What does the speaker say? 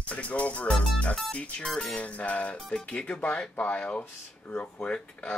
To go over a feature in the Gigabyte BIOS real quick.